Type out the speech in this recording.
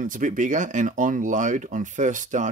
It's a bit bigger, and on load, on first start,